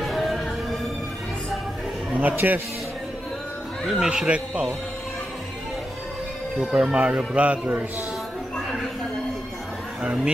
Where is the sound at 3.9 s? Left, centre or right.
Centre.